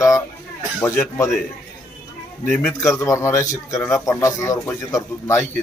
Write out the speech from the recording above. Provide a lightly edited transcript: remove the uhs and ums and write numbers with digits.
बजेटमध्ये नियमित कर्ज भरणाऱ्या शेतकऱ्यांना 50,000 रुपयाची तरतूद नाही केली.